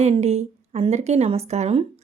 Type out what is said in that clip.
అండి, అందరికీ నమస్కారం.